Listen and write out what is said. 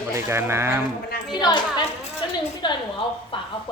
บริการน้ำ พี่ดอยแป๊บนึงพี่ดอยหนูเอาฝากเอาขวด